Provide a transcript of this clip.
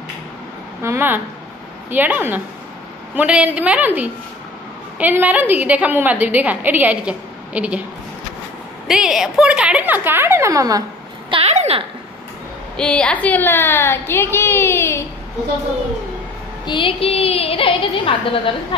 ମାମା, ଇଆଡ଼େ ନା, ମୁଣ୍ଡରେ ଏମିତି ମାରନ୍ତି, ଏମିତି ମାରନ୍ତି କି? ଦେଖା, ମୁଁ ମାରିଦେବି, ଦେଖା। ଏଠିକା, ଏଠିକା, ଏଠିକା ଦେ। ଫୋନ୍ କାଢ଼େ ନା, କାଢ଼େ ନା ମାମା, କାଢ଼େ ନା। ଏ ଆସିଗଲା। କିଏ କି, କିଏ କି? ଏଇଟା ଟିକେ ମାରିଦେଲା ତାର।